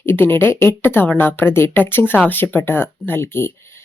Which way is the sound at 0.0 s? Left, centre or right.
Left.